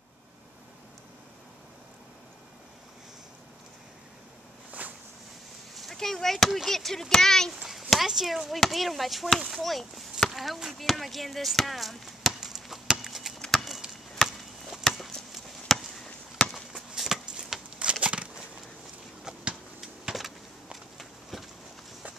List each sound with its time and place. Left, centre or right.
4.7 s walk: right
5.8 s a child's voice: centre
7.9 s speech: centre
10.3 s chop: centre
13.0 s a sound: centre
13.5 s chop: centre
14.7 s a sound: centre
15.3 s chop: centre
16.5 s a sound: centre; by 18.3 s right
19.8 s power windows: centre
21.0 s run: centre